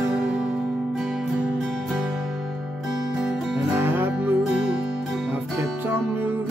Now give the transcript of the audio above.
And I have moved, I've kept on moving.